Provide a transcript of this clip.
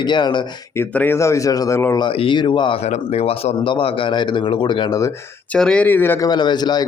ാണ് ഇത്രയും സവിശേഷതകളുള്ള ഈ ഒരു വാഹനം നിങ്ങൾ സ്വന്തമാക്കാനായിട്ട് നിങ്ങൾ കൊടുക്കേണ്ടത്. ചെറിയ രീതിയിലൊക്കെ വിലപേശലായി.